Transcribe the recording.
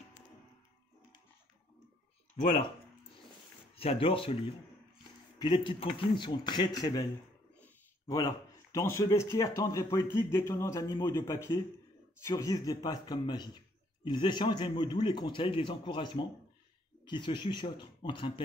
Voilà. J'adore ce livre. Puis les petites comptines sont très très belles. Voilà. Dans ce bestiaire tendre et poétique, d'étonnants animaux de papier surgissent des pages comme magie. Ils échangent les mots doux, les conseils, les encouragements qui se chuchotent entre un père.